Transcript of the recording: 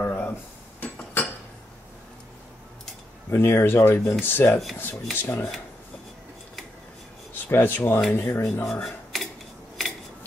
Our veneer has already been set, so we're just going to scratch a line here in our